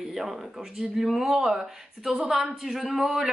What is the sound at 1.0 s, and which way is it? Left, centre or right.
A woman's voice, centre.